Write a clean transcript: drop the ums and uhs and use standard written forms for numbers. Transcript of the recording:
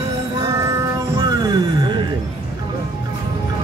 League.